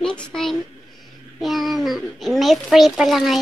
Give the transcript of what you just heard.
Next time. Yan. May free pala ngayon.